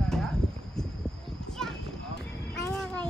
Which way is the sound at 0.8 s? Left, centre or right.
Centre.